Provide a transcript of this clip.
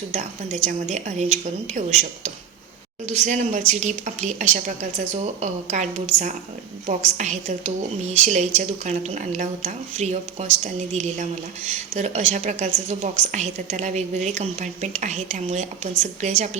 सुद्धा आपण त्याच्यामध्ये अरेंज करून ठेवू शकतो. दुसऱ्या नंबरची टीप आपली अशा प्रकारचा जो कार्डबोर्डचा बॉक्स आहे, तर तो मी शिलाईच्या दुकानातून आणला होता, free of cost त्यांनी दिलेला मला. तर अशा प्रकारचा जो बॉक्स आहे, तर त्याला वेगवेगळे कंपार्टमेंट आहे, त्यामुळे आपण सगळे जे आपले